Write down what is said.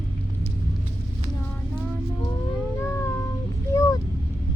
No, no, no, no. Cute.